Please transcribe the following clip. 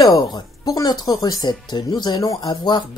Alors, pour notre recette, nous allons avoir